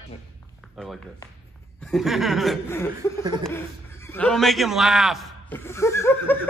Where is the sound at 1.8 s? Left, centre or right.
Centre.